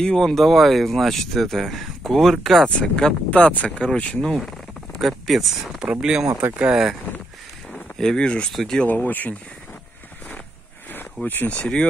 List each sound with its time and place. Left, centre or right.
0.0 s speech: centre
2.8 s speech: centre
5.0 s speech: centre
7.7 s speech: centre
8.8 s speech: left
11.2 s speech: centre